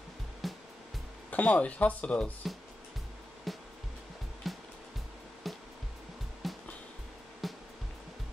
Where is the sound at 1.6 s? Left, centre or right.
Left.